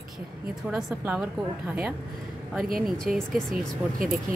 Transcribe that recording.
देखिए ये थोड़ा सा फ्लावर को उठाया और ये नीचे इसके सीड्स फोड़ के देखिए।